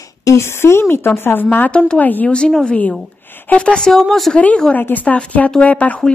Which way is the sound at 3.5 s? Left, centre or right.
Centre.